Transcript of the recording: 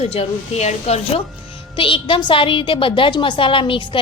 તો જરૂરથી એડ કરજો. તો એકદમ સારી રીતે બધા જ મસાલા મિક્સ.